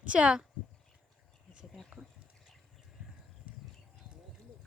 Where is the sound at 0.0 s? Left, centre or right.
Right.